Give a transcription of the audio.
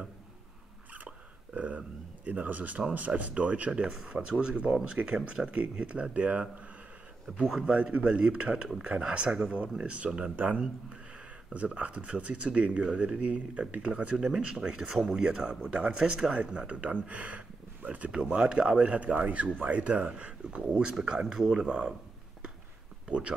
In der Resistance als Deutscher, der Franzose geworden ist, gekämpft hat gegen Hitler, der Buchenwald überlebt hat und kein Hasser geworden ist, sondern dann 1948 zu denen gehörte, die die Deklaration der Menschenrechte formuliert haben und daran festgehalten hat und dann als Diplomat gearbeitet hat, gar nicht so weiter groß bekannt wurde, war Botschafter.